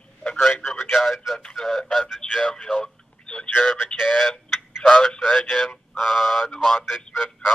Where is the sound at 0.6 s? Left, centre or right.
Left.